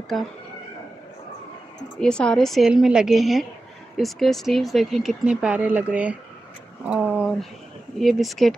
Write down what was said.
का। ये सारे सेल में लगे हैं। इसके स्लीव्स देखें कितने प्यारे लग रहे हैं। और ये बिस्किट।